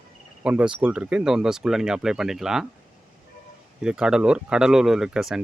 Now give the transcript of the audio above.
9 school இருக்குது. இந்த 9 ஸ்கூலில் நீங்கள் அப்ளை பண்ணிக்கலாம். இது கடலூரில் இருக்க.